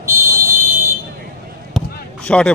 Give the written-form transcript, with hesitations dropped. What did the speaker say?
Shot.